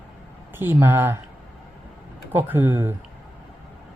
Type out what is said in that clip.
ที่มา ก็คือ